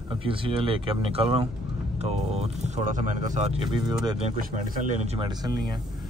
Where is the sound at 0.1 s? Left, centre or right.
Centre.